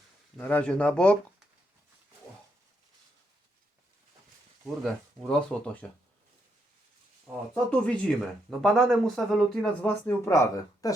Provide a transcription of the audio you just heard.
Na razie na bok. Kurde, urosło to się. O, co tu widzimy? No banany Musa velutina z własnej uprawy. Też.